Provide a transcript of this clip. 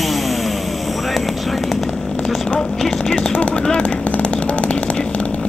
What I'm excited. The small kiss kiss for good luck. Small kiss kiss.